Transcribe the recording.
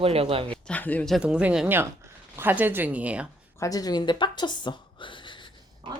해보려고 합니다. 자, 지금 제 동생은요, 과제 중이에요. 과제 중인데 빡쳤어.